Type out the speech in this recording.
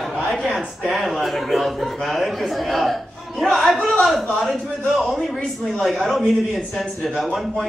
I can't stand land acknowledgements, man. They piss me off. You know, I put a lot of thought into it, though. Only recently, like, I don't mean to be insensitive. At one point,